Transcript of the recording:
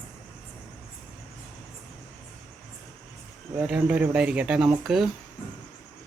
ഇവർ രണ്ടുപേരും ഇവിടെ ഇരിക്കട്ടെ. നമുക്ക്.